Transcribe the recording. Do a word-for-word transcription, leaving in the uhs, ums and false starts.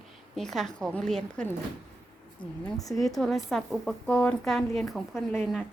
นี่ค่ะของเรียนเพิ่น นี่หนังสือโทรศัพท์อุปกรณ์การเรียนของเพิ่นเลยนะ